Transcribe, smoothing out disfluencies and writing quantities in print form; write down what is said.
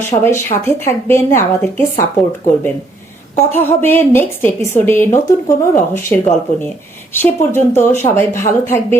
সবাই সাথে থাকবেন, আমাদেরকে সাপোর্ট করবেন। কথা হবে নেক্সট এপিসোডে নতুন কোনো রহস্যের গল্প নিয়ে। সে পর্যন্ত সবাই ভালো থাকবেন।